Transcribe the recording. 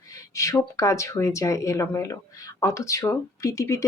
সব কাজ হয়ে যায় এলোমেলো। অথচ পৃথিবীতে।